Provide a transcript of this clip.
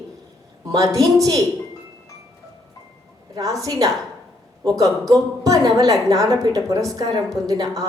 మధించి రాసిన ఒక గొప్ప నవల, జ్ఞానపీఠ పురస్కారం పొందిన ఆ